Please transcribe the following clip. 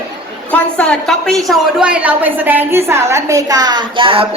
คอนเสิร์ตก๊อปปี้โชว์ด้วยเราไปแสดงที่สหรัฐอเมริกา ครับ